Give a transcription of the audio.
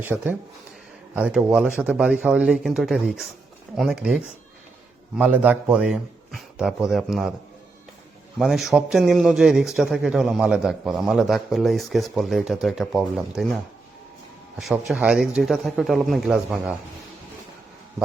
সাথে। আর এটা ওয়ালের সাথে বাড়ি খাওয়াইলেই কিন্তু এটা রিস্ক, অনেক রিস্ক। মালে দাগ পড়ে, তারপরে আপনার মানে সবচেয়ে নিম্ন যে রিস্কটা থাকে এটা হলো মালে দাগ পড়া। মালে দাগ পড়লে, স্কেচ পড়লে এটা তো একটা প্রবলেম, তাই না? আর সবচেয়ে হাই রিস্ক যেটা থাকে ওটা হলো আপনার গ্লাস ভাঙা।